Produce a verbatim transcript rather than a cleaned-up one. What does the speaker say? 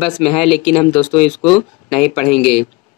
में है, लेकिन हम दोस्तों इसको नहीं पढ़ेंगे।